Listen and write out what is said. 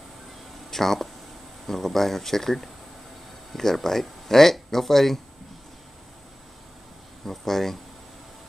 Chomp. Little albino checkered. You got a bite. Hey, no fighting. No fighting.